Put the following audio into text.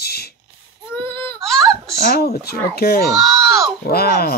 Ouch. Okay. Wow.